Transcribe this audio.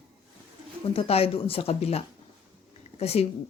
Punta tayo doon sa kabila. Kasi